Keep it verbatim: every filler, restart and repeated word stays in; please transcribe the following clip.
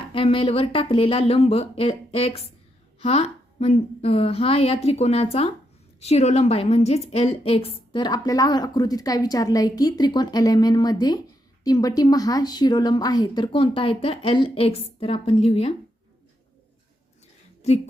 M एलवर टाकलेला लंब x हा म्हण हा या त्रिकोणाचा शिरोलंब आहे, म्हणजेच एल एक्स. तर आपल्याला आकृतीत काय विचारलं आहे की त्रिकोण एल एम एनमध्ये टिंबटिंब हा शिरोलंब आहे, तर कोणता आहे? तर एल एक्स. तर आपण लिहूया. त्रिक.